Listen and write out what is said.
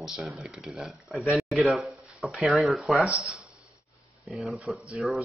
Almost anybody could do that. I then get a pairing request, and I'm going to put 0,